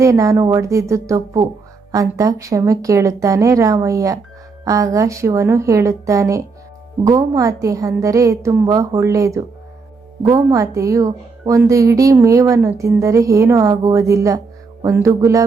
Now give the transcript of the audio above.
ನಾನು ಹೊಡೆದಿದ್ದು ತಪ್ಪು ಅಂತ ಕ್ಷಮೆ ಕೇಳುತ್ತಾನೆ ರಾಮಯ್ಯ. ಆಗ ಶಿವನು ಹೇಳುತ್ತಾನೆ, ಗೋಮಾತೆ ಅಂದರೆ ತುಂಬ ಒಳ್ಳೆಯದು. ಗೋಮಾತೆಯು ಒಂದು ಇಡೀ ಮೇವನ್ನು ತಿಂದರೆ ಏನೂ ಆಗುವುದಿಲ್ಲ. ಒಂದು ಗುಲಾಬಿ.